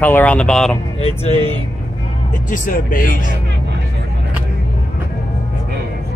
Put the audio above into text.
Color on the bottom? It's just a beige.